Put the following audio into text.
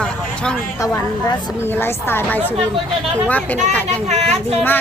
ช่องตะวันรัศมีไลฟ์สไตล์ by สุรินทร์ถือว่าเป็นโอกาสอย่างดีมาก.